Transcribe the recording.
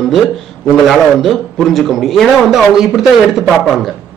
வந்து உங்களால வந்து புரிஞ்சுக்க முடியும். ஏன்னா வந்து அவங்க இப்படித்தான் எடுத்து பார்ப்பாங்க.